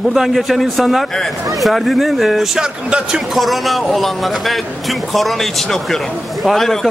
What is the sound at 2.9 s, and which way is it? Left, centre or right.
Speech, centre.